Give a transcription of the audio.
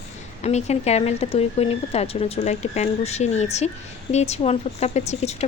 আমি এখানে ক্যারামেলটা তৈরি করে নেব, তার জন্য চুলা একটি প্যান বসিয়ে নিয়েছি। দিয়েছি 1/4 কাপের চেয়ে কিছুটা।